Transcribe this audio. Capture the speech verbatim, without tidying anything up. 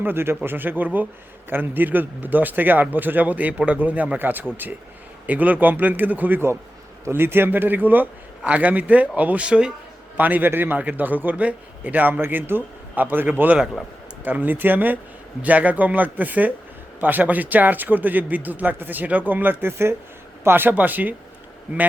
আমরা দুইটা প্রশংসা করব, কারণ দীর্ঘ দশ থেকে আট বছর যাবত এই প্রোডাক্টগুলো নিয়ে আমরা কাজ করছি, এগুলোর কমপ্লেন কিন্তু খুবই কম। তো লিথিয়াম ব্যাটারিগুলো আগামীতে অবশ্যই পানি ব্যাটারি মার্কেট দখল করবে, এটা আমরা কিন্তু আপনাদেরকে বলে রাখলাম। কারণ লিথিয়ামে জায়গা কম লাগতেছে, পাশাপাশি চার্জ করতে যে বিদ্যুৎ লাগতেছে সেটাও কম লাগতেছে, পাশাপাশি।